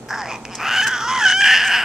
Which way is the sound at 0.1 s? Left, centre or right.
Centre.